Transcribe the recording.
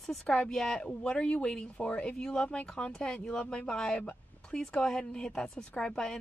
Subscribe yet, what are you waiting for? If you love my content, you love my vibe, please go ahead and hit that subscribe button.